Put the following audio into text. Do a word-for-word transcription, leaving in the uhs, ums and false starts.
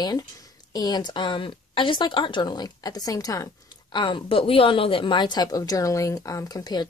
And um, I just like art journaling at the same time. Um, but we all know that my type of journaling um, compared